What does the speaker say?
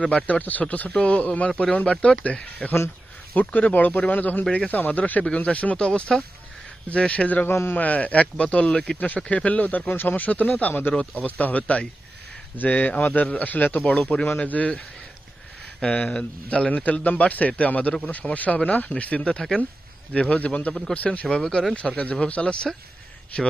বাড়তে বাড়তে ছোট ছোট মানে পরিমাণ বাড়তে বাড়তে এখন হুট করে বড় পরিমাণে যখন বেড়ে গেছে, আমাদেরও সে বেগুন চাষের মতো অবস্থা, যে সে যেরকম এক বোতল কীটনাশক খেয়ে ফেললেও তার কোনো সমস্যা হতো না, তো আমাদেরও অবস্থা হবে তাই, যে আমাদের আসলে এত বড় পরিমাণে যে জ্বালানি তেলের দাম বাড়ছে, এতে আমাদেরও কোনো সমস্যা হবে না। নিশ্চিন্তে থাকেন, যেভাবে জীবনযাপন করছেন সেভাবে করেন, সরকার যেভাবে চালাচ্ছে সেভাবে।